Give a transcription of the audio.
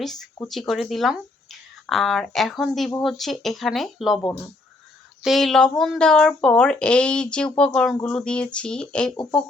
কুচি করে দিলাম। আর এখন দিব হচ্ছে এখানে লবণ। তো এই লবণ দেওয়ার পর এই যে উপকরণগুলো দিয়েছি, এই।